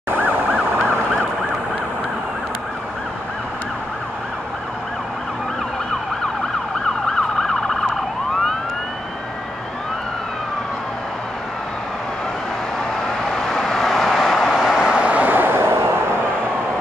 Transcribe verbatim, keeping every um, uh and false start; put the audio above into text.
(no speech)